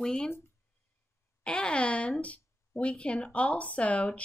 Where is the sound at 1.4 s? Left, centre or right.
Centre.